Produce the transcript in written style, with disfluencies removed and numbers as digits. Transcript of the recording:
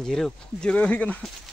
ᱡᱤᱨᱟᱹᱣ᱾ ᱡᱤᱨᱟᱹᱣ ᱦᱩᱭ ᱠᱟᱱᱟ᱾